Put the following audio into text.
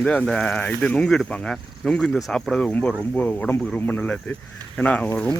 அந்த இது நுங்கு எடுப்பாங்க. நுங்கு இந்த சாப்பிட்றது ரொம்ப ரொம்ப உடம்புக்கு ரொம்ப நல்லது. ஏன்னா ரொம்ப.